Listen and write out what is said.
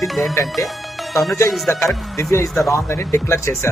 ఏంటంటే Tanuja is the correct, Divya is the wrong అని declare చేశారు.